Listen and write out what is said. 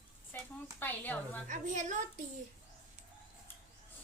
ใส่ข้างใต้แล้วมา เอาไปเฮ็ดโรตี